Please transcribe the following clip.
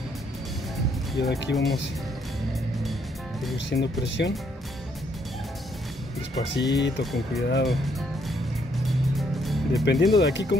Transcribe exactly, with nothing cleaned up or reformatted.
Y ahora aquí vamos ejerciendo presión. Despacito, con cuidado. Dependiendo de aquí cómo